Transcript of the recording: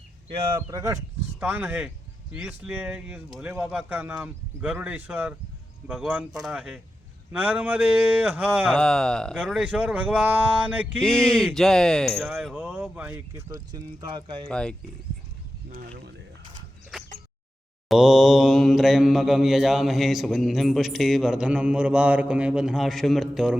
यह प्रकट स्थान है, इसलिए इस भोले बाबा का नाम गरुड़ेश्वर भगवान पड़ा है। नर्मदे हर। गरुड़ेश्वर भगवान की जय। जय हो। माई की तो चिंता काय काय की। नर्मदे। ॐ त्र्यम्बकं यजामहे सुगन्धिं पुष्टिवर्धनम् उर्वारुकमिव बन्धनात् मृत्योर्।